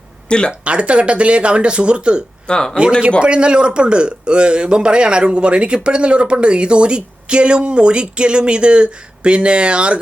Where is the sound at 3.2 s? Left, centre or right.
Right.